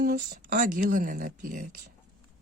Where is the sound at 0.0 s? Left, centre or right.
Right.